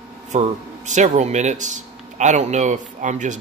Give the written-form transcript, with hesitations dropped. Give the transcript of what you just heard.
For several minutes. I don't know if I'm just